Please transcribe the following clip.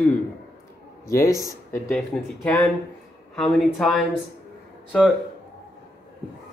Yes, it definitely can. How many times? So